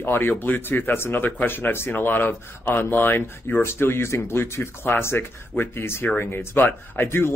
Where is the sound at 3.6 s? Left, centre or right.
Left.